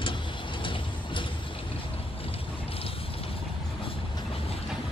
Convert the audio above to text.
(no speech)